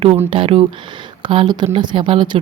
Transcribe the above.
ఉంటారు. కాలుతున్న శవాల చుట్టూ.